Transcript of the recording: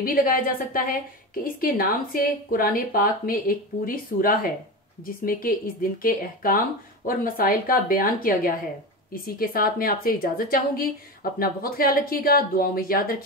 भी लगाया जा सकता है कि इसके नाम से कुरान पाक में एक पूरी सूरा है जिसमें कि इस दिन के अहकाम और मसाइल का बयान किया गया है। इसी के साथ मैं आपसे इजाज़त चाहूँगी। अपना बहुत ख्याल रखिएगा, दुआओं में याद रखिएगा।